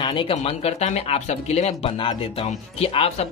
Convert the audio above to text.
का मन करता है मैं आप सबके लिए मैं बना देता हूँ कि आप सब।